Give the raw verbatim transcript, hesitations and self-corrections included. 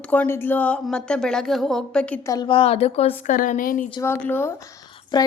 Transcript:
ಕೂತ್ಕೊಂಡಿದ್ಲು. ಮತ್ತು ಬೆಳಗ್ಗೆ ಹೋಗಬೇಕಿತ್ತಲ್ವ, ಅದಕ್ಕೋಸ್ಕರನೇ ನಿಜವಾಗ್ಲೂ.